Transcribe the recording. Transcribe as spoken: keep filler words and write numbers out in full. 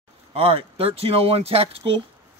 All right, thirteen oh one Tactical.